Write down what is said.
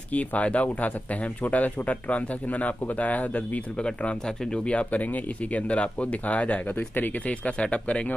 की फ़ायदा उठा सकते हैं। छोटा सा छोटा ट्रांजैक्शन मैंने आपको बताया है, 10-20 रुपये का ट्रांजैक्शन जो भी आप करेंगे इसी के अंदर आपको दिखाया जाएगा। तो इस तरीके से इसका सेटअप करेंगे।